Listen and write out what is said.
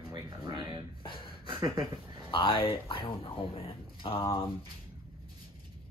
I'm waiting on Ryan. I don't know, man.